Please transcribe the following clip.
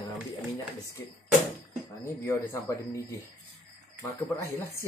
Ambil minyak dia sikit. Ni biar dia sampai dia mendidih. Maka berakhirlah.